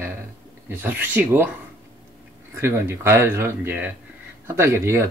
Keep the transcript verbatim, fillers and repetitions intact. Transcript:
잡수시고, 그리고 이제 과일을 이제 한 딸기를 해야.